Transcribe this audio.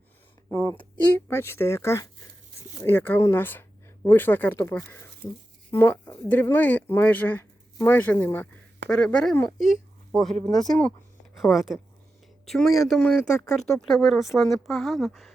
От. І бачите, яка у нас вийшла картопля. Дрібної майже нема. Переберемо і в погріб на зиму хватить. Чому я думаю, так картопля виросла непогано?